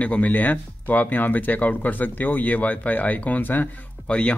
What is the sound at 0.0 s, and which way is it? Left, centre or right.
Speech, left.